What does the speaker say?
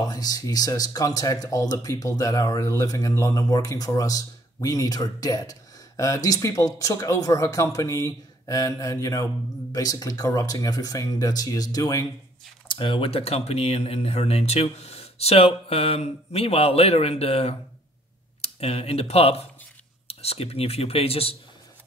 He says, contact all the people that are living in London working for us. We need her dead. These people took over her company and basically corrupting everything that she is doing with the company and in her name too. So meanwhile, later in the pub, skipping a few pages,